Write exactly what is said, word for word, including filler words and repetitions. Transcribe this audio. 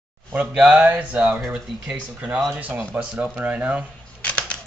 What up, guys? Uh, we're here with the case of Chronology, so I'm gonna bust it open right now.